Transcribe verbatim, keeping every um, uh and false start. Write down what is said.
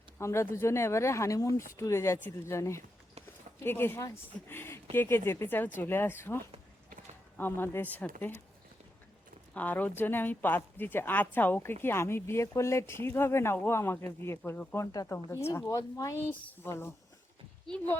আমরা দুজনে এবারে হানিমুন ট্যুরে যাচ্ছি দুজনে। কে কে কে কে যেতে চাও চলে আসো আমাদের সাথে। আর ওর জন্য আমি পাত্রী চাই। আচ্ছা, ওকে কি আমি বিয়ে করলে ঠিক হবে না ও আমাকে বিয়ে করবে, কোনটা তোমরা চাও বদমাইশ বলো? কি।